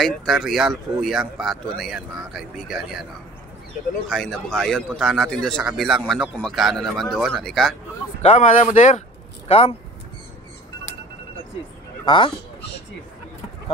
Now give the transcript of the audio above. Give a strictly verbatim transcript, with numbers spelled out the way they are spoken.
thirty riyal po yung pato na yan, mga kaibigan. Yan, oh. Buhay na buhay yun. Puntahan natin doon sa kabilang manok kung magkano naman doon. Halika. Come, hala mo der. Come. Ha?